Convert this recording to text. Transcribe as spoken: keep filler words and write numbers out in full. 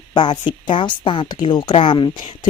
บาท สิบเก้า สตางค์ต่อกิโลกรัม